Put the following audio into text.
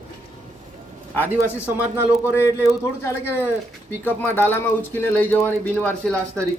આદિવાસી સમાજના લોકો રહે એટલે એવું થોડું ચાલે કે પિકઅપમાં ડાલામાં ઉચકીને લઈ જવાની બિનવારસી લાશ તરીકે.